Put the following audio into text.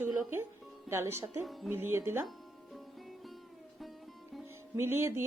সেগুলোকে ডালের সাথে মিলিয়ে দিলাম। মিলিয়ে দিয়ে।